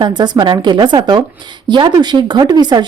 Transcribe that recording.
स्मरण केलं जातं. या दिवशी घट विसर्जन.